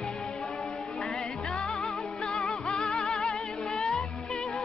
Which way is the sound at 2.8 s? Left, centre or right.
Centre.